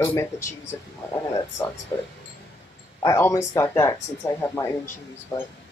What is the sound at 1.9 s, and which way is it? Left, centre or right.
Speech, centre.